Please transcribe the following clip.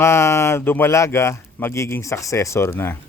Mga dumalaga, magiging successor na.